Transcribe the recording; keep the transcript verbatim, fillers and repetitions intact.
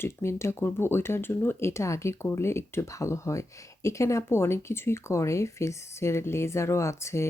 ট্রিটমেন্টটা করব, ওইটার জন্য এটা আগে করলে একটু ভালো হয়। এখানে আপু অনেক কিছুই করে, ফেসের লেজারও আছে।